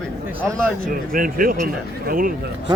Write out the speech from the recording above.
Allah için. Benim şey yok onda. Olur mu?